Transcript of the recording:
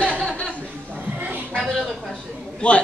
I have another question. What?